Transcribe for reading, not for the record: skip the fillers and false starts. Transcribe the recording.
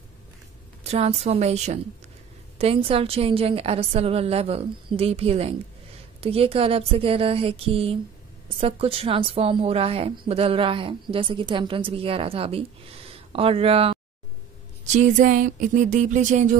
Transformation, things are changing at a cellular level, deep healing. तो ये card आपसे कह रहा है कि सब कुछ ट्रांसफॉर्म हो रहा है, बदल रहा है, जैसे कि टेम्परेंस भी कह रहा था अभी। और चीज़ें इतनी डीपली चेंज।